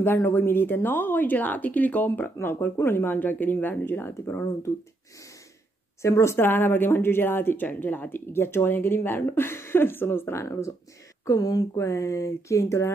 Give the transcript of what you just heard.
D'inverno voi mi dite no, i gelati chi li compra? No, qualcuno li mangia anche d'inverno i gelati, però non tutti. Sembro strana perché mangio i gelati, cioè gelati, i ghiaccioli anche d'inverno. Sono strana, lo so. Comunque, chi è intollerante